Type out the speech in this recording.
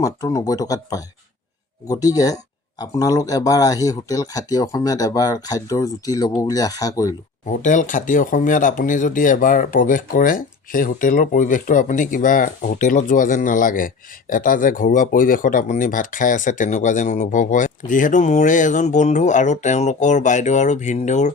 মাত্ৰ 90 টকাত পায়। গতিকে আপোনালোক এবাৰ আহি হোটেল খাটি অসমীয়াত এবাৰ খাদ্যৰ জুতি ল'ব বুলি আশা কৰিলোঁ। হোটেল খাটি অসমীয়াত আপুনি যদি এবাৰ প্ৰৱেশ কৰে, সেই হোটেলৰ পৰিৱেশটো আপুনি কিবা হোটেলত যোৱা যেন নালাগে, এটা যে ঘৰুৱা পৰিৱেশত আপুনি ভাত খাই আছে তেনেকুৱা যেন অনুভৱ হয়। যিহেতু মোৰে এজন বন্ধু আৰু তেওঁলোকৰ বাইদেউ আৰু ভিনদেউৰ।